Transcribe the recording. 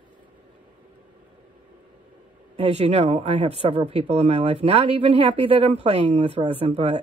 As you know, I have several people in my life not even happy that I'm playing with resin, but